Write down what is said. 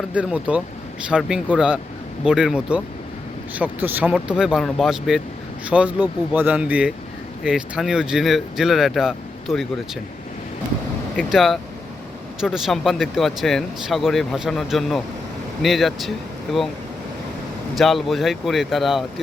দের মতো সার্ফিং করা বোর্ডের মতো শক্ত সামর্থ্যভাবে বানানো বাঁশ বেত সহজলভ্য উপাদান দিয়ে এই স্থানীয় জেলেরা এটা তৈরি করেছেন। একটা ছোট সাম্পান দেখতে পাচ্ছেন, সাগরে ভাসানোর জন্য নিয়ে যাচ্ছে এবং জাল বোঝাই করে তারা।